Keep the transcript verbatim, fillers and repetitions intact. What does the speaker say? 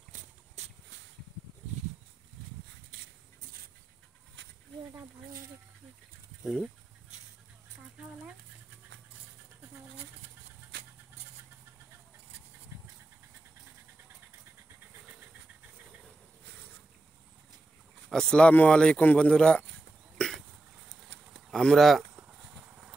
হুম। আসসালামু আলাইকুম বন্ধুরা, আমরা।